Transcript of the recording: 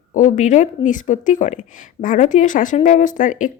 ও বিরোধ নিষ্পত্তি করে। ভারতীয় শাসন ব্যবস্থার।